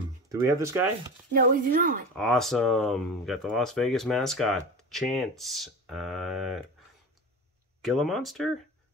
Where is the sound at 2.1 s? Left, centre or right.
Centre.